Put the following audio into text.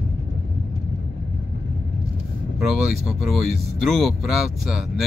Probali smo prvo iz drugog pravca, ne.